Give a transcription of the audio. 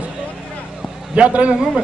Ya traen los números.